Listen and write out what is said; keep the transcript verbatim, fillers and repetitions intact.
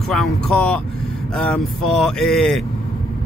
Crown Court um, for a